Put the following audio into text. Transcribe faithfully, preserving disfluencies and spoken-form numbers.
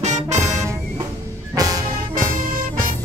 (no speech)